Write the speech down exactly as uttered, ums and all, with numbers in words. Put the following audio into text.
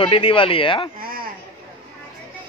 छोटी दिवाळी आहे हा.